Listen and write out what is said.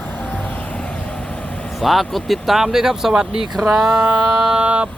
ฝากกดติดตามด้วยครับ สวัสดีครับ